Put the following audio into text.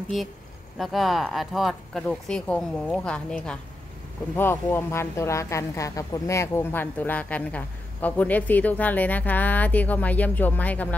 พริก แล้วก็ทอดกระดูกซี่โครงหมูค่ะนี่ค่ะ คุณพ่อครูอำพันธ์ตุลากันค่ะ กับคุณแม่ครูอำพันธ์ตุลากันค่ะ ขอบคุณ FC ทุกท่านเลยนะคะ ที่เข้ามาเยี่ยมชมมาให้กำลัง